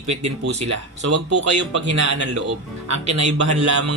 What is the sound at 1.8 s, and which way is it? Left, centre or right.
Speech, left.